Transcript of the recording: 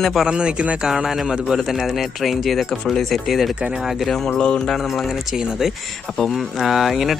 പറന്ന് നിൽക്കുന്ന കാണാനും അതുപോലെ തന്നെ അതിനെ ട്രെയിൻ ചെയ്തൊക്കെ ഫുള്ളി സെറ്റ് ചെയ്തെടുക്കാനും ആഗ്രഹമുള്ളതുകൊണ്ടാണ് നമ്മളങ്ങനെ ചെയ്യുന്നത്. അപ്പം ഇങ്ങനെ.